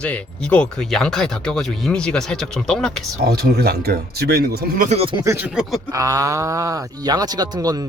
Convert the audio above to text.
이거 그 양카에 다 껴가지고 이미지가 살짝 좀 떡락했어. 아, 저는 그래서 안 껴요. 집에 있는 거 선물 받은 거 동생 준 거거든. 아, 이 양아치 같은 건.